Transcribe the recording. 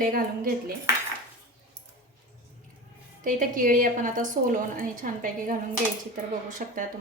घालून घेतले. तर इथं केळी आपण आता सोलून आणि छानपैकी घालून घ्यायची. तर बघू शकता.